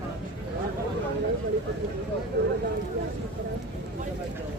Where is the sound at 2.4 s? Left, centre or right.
Right.